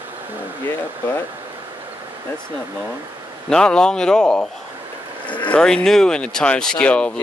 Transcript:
Well, yeah, but that's not long. Not long at all. Very new in the time scale of